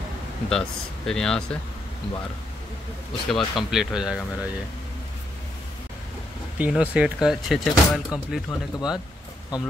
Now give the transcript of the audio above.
10, फिर यहाँ से 12, उसके बाद कंप्लीट हो जाएगा मेरा ये। तीनों सेट का 6-6 कॉइल कंप्लीट होने के बाद हम।